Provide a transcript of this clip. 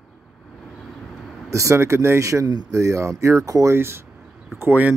The Seneca Nation, the Iroquois.